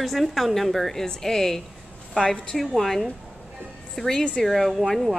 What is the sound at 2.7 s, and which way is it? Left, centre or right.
A woman's voice, centre.